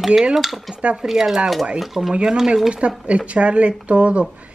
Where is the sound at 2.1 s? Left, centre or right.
Right.